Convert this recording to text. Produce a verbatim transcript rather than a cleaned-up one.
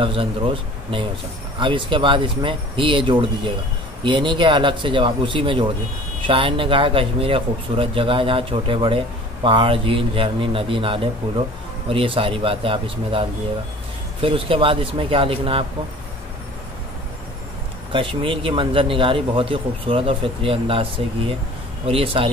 लफ्ज़ अंदरोज़ नहीं हो सकता। अब इसके बाद इसमें ही ये जोड़ दीजिएगा, ये नहीं कि अलग से जवाब उसी में जोड़ दिए। शायर ने कहा है कश्मीर एक खूबसूरत जगह है जहाँ छोटे बड़े पहाड़, झील, झरने, नदी, नाले, फूलों और ये सारी बातें आप इसमें डाल दीजिएगा। फिर उसके बाद इसमें क्या लिखना है आपको, कश्मीर की मंजर निगारी बहुत ही खूबसूरत और फितरी अंदाज से की है और ये सारी।